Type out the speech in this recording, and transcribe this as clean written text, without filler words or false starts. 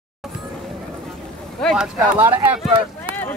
It's got a lot of effort.